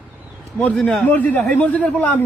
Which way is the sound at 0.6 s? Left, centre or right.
Centre.